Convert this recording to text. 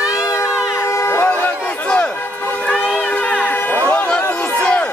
Понад усе! Понад усе!